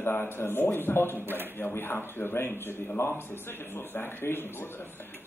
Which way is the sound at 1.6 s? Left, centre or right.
Left.